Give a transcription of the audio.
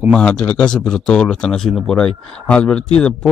Más atrás de la casa, pero todos lo están haciendo por ahí. Advertida por